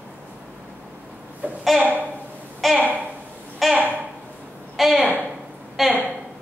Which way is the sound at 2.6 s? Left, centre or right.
Centre.